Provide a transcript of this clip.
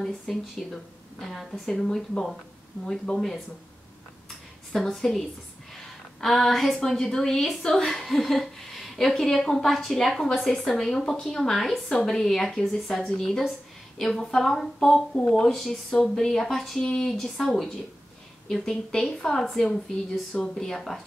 Nesse sentido. Tá sendo muito bom, muito bom mesmo. Estamos felizes. Respondido isso, eu queria compartilhar com vocês também um pouquinho mais sobre aqui os Estados Unidos. Eu vou falar um pouco hoje sobre a parte de saúde. Eu tentei fazer um vídeo sobre a parte